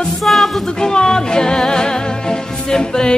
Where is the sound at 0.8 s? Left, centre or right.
Left.